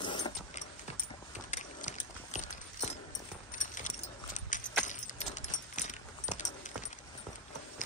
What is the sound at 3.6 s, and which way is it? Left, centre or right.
Keys jangling, left.